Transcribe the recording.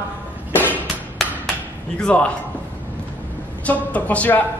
いくぞ。ちょっと腰は。